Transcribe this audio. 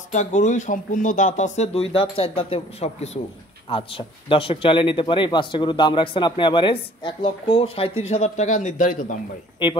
পাঁচটা গরুই সম্পূর্ণ দাঁত আছে, 2 দাঁত 4 দাঁতে সবকিছু। আচ্ছা, দর্শক চাইলে নিতে পারে। এই পাঁচটা গরুর দাম রাখছেন আপনি অ্যাভারেজ 1,37,000 টাকা নির্ধারিত দাম ভাই। এই।